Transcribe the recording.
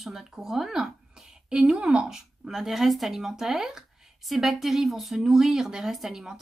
Sur notre couronne. Et nous, on mange. On a des restes alimentaires. Ces bactéries vont se nourrir des restes alimentaires.